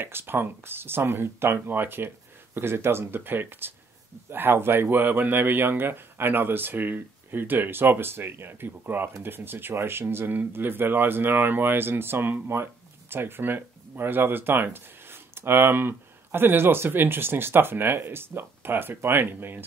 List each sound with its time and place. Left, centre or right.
0.0 s speech: right